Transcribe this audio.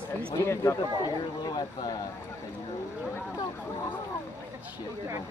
He did the parallel at the Euro Championship where he just shifted over.